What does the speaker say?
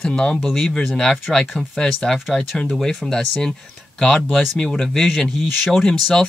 To non-believers. And after I confessed, after I turned away from that sin, God blessed me with a vision. He showed himself.